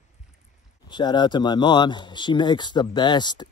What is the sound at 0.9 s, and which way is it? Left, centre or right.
Speech, centre.